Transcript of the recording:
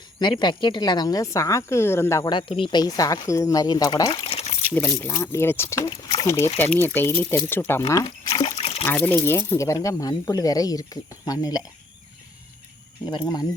இந்த மாதிரி பக்கெட் இல்லாதவங்க சாக்கு இருந்தால் கூட, துணி பை சாக்கு இது மாதிரி இருந்தால் கூட இது பண்ணிக்கலாம். அப்படியே வச்சுட்டு அப்படியே தண்ணியை டெய்லி தெளிச்சு விட்டோம்னா அதுலேயே இங்கே பாருங்க மண்புழு வேறு இருக்குது மண்ணில். இங்கே பாருங்க மண்.